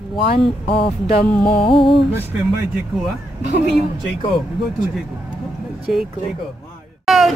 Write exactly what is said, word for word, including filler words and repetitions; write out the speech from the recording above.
One of the most Go stand by Jeko ah. Jayco. You go to Jeko. Jayco. Jayco. Oh,